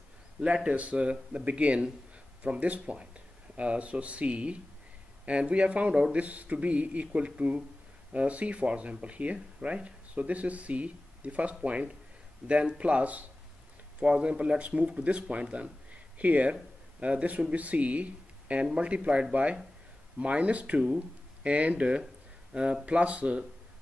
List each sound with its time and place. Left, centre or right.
0.7 s speech: right